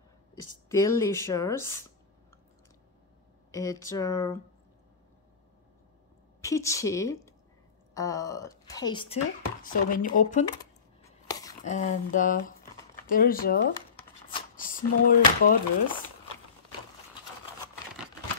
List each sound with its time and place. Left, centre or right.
0.7 s speech: centre
3.5 s speech: centre
6.4 s a woman's voice: centre
11.2 s a sound: centre
11.6 s speech: left
14.3 s a sound: left